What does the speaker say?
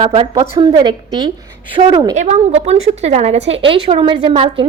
আপার পছন্দের একটি শোরুমে। এবং গোপন সূত্রে জানা গেছে এই শোরুমের যে মালকিন